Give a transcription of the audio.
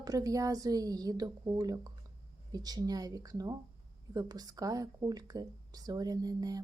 Прив'язує її до кульок, відчиняє вікно і випускає кульки в зоряне небо.